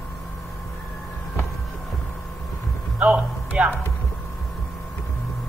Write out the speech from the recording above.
Oh, yeah.